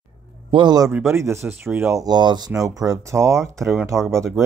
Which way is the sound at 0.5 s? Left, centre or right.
Right.